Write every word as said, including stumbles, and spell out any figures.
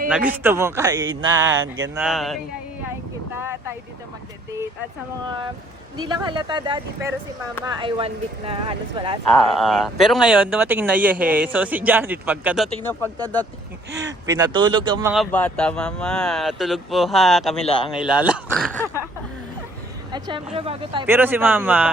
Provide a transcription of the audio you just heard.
Na gusto mong kainan, ganon. Sabi ko, yayayain kita, tayo dito magde-date. At sa mga, hindi lang halata, Daddy, pero si Mama ay one week na halos wala sa Ah, ah. Pero ngayon, dumating na yehe. So si Janet, pagkadating na pagkadating, pinatulog ang mga bata, Mama, tulog po ha, kami lang ang ilalak. At syempre, bago tayo Pero si Mama, pumunta dito,